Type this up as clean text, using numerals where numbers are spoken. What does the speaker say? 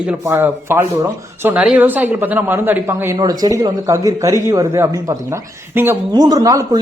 Fault வரும். So நிறைய விவசாயிகள் பார்த்தீங்கன்னா மருந்து அடிப்பாங்க, என்னோட செடிகள் வந்து கருகி வருது அப்படின்னு பார்த்தீங்கன்னா நீங்க 3 நாளுக்குள்ளே.